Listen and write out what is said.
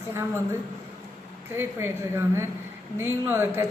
Scam வந்து create பண்ணிகிட்ருக்காங்க. நீங்களும் அதை டச்.